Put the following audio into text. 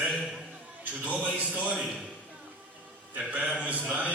Чудова історія. Тепер ми знаємо.